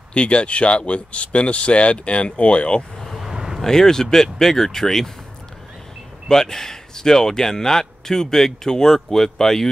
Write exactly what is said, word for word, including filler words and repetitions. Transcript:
He got shot with spinosad and oil. Now here's a bit bigger tree, but still, again, not too big to work with by using.